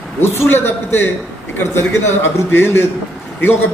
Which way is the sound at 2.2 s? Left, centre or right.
Left.